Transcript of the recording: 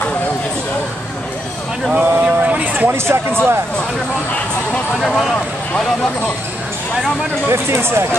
20 seconds left. Right arm underhook. 15 seconds.